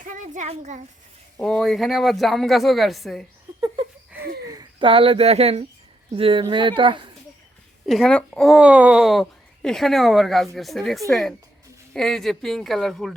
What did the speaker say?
এখানে জাম গাছ। ও, এখানে আবার জাম গাছও গাছছে। তাহলে দেখেন যে মেয়েটা এখানে, ও এখানেও আবার গাছ গেছে, দেখছেন? এই যে পিঙ্ক কালার ফুল।